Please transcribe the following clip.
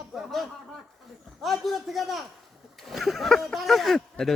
দূরের থেকে না। এটা।